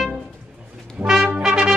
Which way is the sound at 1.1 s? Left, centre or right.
Centre.